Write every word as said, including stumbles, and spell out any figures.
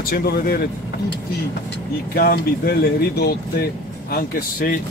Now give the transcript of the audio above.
Facendo vedere tutti i cambi delle ridotte, anche se.